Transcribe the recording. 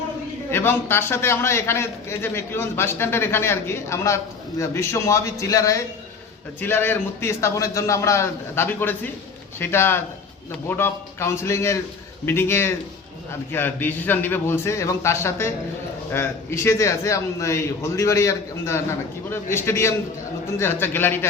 এবং তার সাথে আমরা এখানে এই যে মেখলিগঞ্জ বাস স্ট্যান্ডের এখানে আর কি আমরা বিশ্ব মহাবীর চিলারায়ের মূর্তি স্থাপনের জন্য আমরা দাবি করেছি। সেটা বোর্ড অফ কাউন্সিলিংয়ের মিটিংয়ে আর কি ডিসিশন নিবে বলছে। এবং তার সাথে ইসে যে আছে এই হলদিবাড়ি আর না না কী বলে স্টেডিয়াম নতুন যে হচ্ছে গ্যালারিটা।